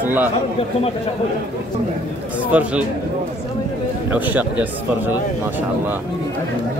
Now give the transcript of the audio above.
الله. السفرجل، عشاق ديال السفرجل ما شاء الله.